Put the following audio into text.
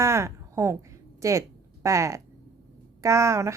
5 6 7 8 9 นะคะ